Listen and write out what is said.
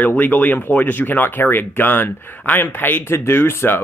Illegally employed is you cannot carry a gun. I am paid to do so.